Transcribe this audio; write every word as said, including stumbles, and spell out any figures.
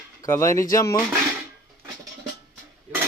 Kalaylayacağım mı?